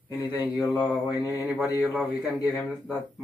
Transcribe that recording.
Anything you love, anybody you love, you can give him that.